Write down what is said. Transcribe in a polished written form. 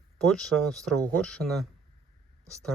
Польща, Австро-Угорщина.